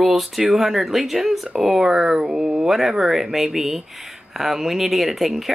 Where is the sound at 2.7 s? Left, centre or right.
Centre.